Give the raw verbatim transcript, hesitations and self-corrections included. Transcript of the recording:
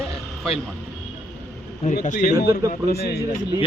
File ಮಾಡ್ತೀವಿ. Whether the procedure is legal.